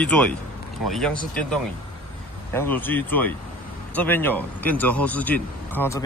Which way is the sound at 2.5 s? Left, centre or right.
Centre.